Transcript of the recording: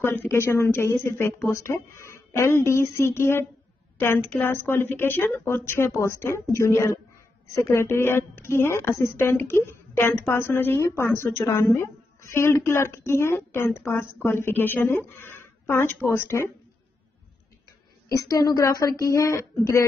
Qualification होनी चाहिए, सिर्फ एक पोस्ट है। LDC की है 10th class qualification और 6 पोस्ट है। जूनियर सेक्रेटरिएट की है असिस्टेंट की, 10th पास होना चाहिए, 594। फील्ड क्लर्क की है, 10th पास क्वालिफिकेशन है, 5 पोस्ट है। स्टेनोग्राफर की है ग्रेड।